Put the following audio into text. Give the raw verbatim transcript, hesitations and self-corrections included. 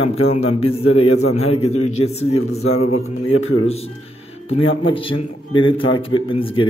Kanalından bizlere yazan herkese ücretsiz yıldızname bakımını yapıyoruz. Bunu yapmak için beni takip etmeniz gerekiyor.